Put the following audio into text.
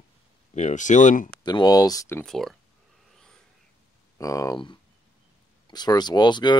You know, ceiling, then walls, then floor. As far as the walls go,